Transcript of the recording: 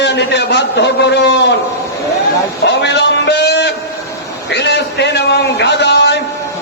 নিতে বাধ্য করুন। অবিলম্বে ফিলিস্তিন এবং গাজায়।